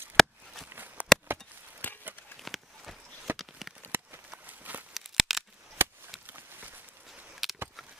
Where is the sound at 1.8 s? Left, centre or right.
Left.